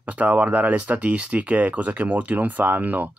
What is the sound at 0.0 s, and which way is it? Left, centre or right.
Speech, right.